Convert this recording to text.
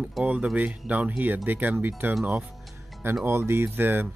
All the way down here, they can be turned off, and all these